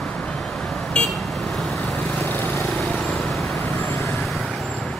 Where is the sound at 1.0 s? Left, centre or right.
Centre.